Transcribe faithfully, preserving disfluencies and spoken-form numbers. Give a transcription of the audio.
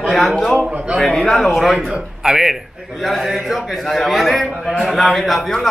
Deseando venir a Logroño. A ver. Yo ya les he dicho que si se vienen, la habitación la